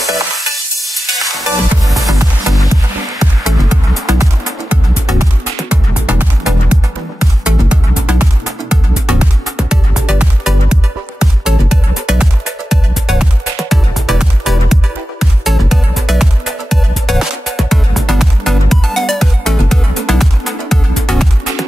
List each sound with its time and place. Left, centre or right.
0.9 s music: centre